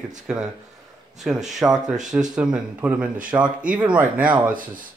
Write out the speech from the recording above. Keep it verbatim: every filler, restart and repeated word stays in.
It's gonna it's gonna shock their system and put them into shock. Even right now, this is.